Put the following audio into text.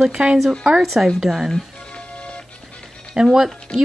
The kinds of arts I've done and what you